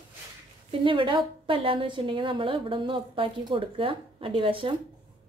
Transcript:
പിന്നെ ഇവിടെ ഒപ്പല്ലാന്ന് വെച്ചിട്ടുണ്ടെങ്കിൽ നമ്മൾ ഇവിടെ ഒന്ന് ഒപ്പാക്കി കൊടുക്കുക അടിവശം.